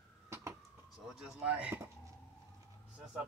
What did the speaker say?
So it's just like, since I've